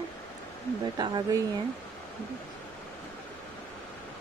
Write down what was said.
But आ गई हैं।